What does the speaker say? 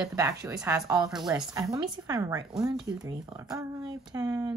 At the back, she always has all of her lists. Let me see if I'm right. 1, 2, 3, 4, 5, 10.